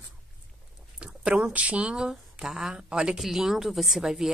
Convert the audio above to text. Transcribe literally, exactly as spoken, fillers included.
Prontinho, tá? Olha que lindo, você vai ver.